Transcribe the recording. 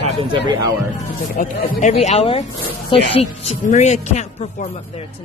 Happens every hour. Okay, every hour? So Yeah. Maria can't perform up there tonight.